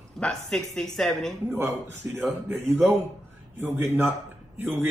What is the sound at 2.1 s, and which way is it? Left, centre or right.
A man's voice, right.